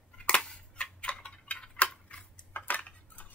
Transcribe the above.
(no speech)